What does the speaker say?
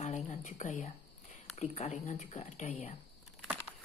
Kalengan juga ya. Beli kalengan juga ada ya.